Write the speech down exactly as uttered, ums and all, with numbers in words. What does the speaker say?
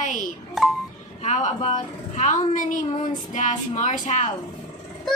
How about how many moons does Mars have?